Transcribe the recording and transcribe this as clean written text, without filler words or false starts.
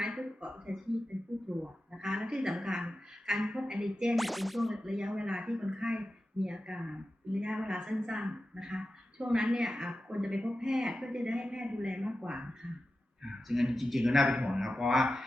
ผู้ประกอบวิชาชีพเป็นผู้ตรวจนะคะ และที่สำคัญการพบแอนติเจนเป็นช่วงระยะเวลาที่คนไข้มีอาการเป็นระยะเวลาสั้นๆนะคะ ช่วงนั้นเนี่ยควรจะไปพบแพทย์เพื่อจะได้ให้แพทย์ดูแลมากกว่านะคะ ซึ่งอันนี้จริงๆก็น่าเป็นห่วงนะครับ เพราะว่า